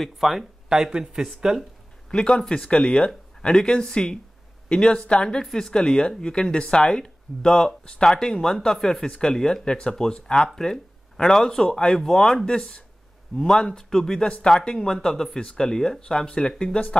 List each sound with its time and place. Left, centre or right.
0.0 s speech: centre
0.7 s speech: centre
2.0 s speech: centre